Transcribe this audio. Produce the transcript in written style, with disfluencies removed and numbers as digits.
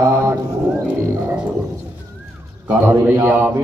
Karya.